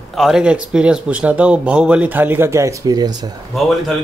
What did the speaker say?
और एक एक्सपीरियंस पूछना था, वो बाहुबली थाली का क्या एक्सपीरियंस है? बाहुबली थाली।